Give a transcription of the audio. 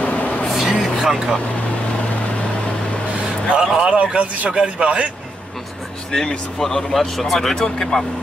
Viel kranker. Adam kann sich schon gar nicht mehr halten. Ich lehne mich sofort automatisch schon zurück. Mach mal Dritte und gib ab.